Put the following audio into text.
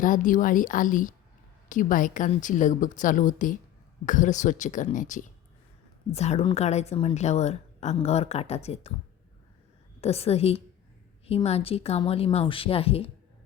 दिवाळी आली की बायकांची लगबग चालू होते घर स्वच्छ करण्याची. झाडून काढायचं म्हटल्यावर अंगावर काटाच येतो. तसंही ही माझी कामवाली मावशी आहे.